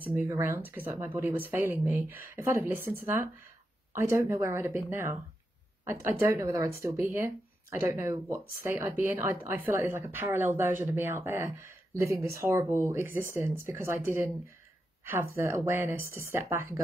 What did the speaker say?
To move around because like my body was failing me. If I'd have listened to that, I don't know where I'd have been now. I don't know whether I'd still be here. I don't know what state I'd be in. I feel like there's like a parallel version of me out there living this horrible existence because I didn't have the awareness to step back and go,